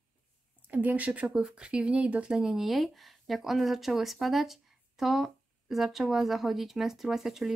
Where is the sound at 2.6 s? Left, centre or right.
Centre.